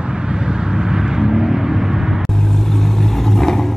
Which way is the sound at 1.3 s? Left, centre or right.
Centre.